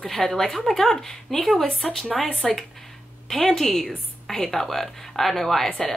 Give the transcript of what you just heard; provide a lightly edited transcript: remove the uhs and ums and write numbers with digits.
At her, they're like, oh my god, Nico wears such nice like panties. I hate that word. I don't know why I said it.